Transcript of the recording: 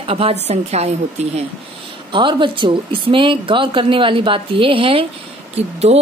अभाज्य संख्याएं होती हैं। और बच्चों, इसमें गौर करने वाली बात यह है कि दो